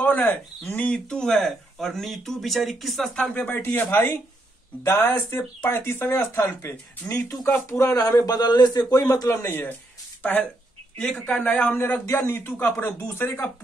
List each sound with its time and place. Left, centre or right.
0.0 s speech: left
0.9 s speech: centre
3.2 s speech: centre; by 6.0 s left
6.0 s speech: left
7.9 s speech: left
8.4 s speech: left
8.9 s speech: left
9.3 s speech: left
11.0 s speech: centre
11.4 s speech: left
11.8 s speech: left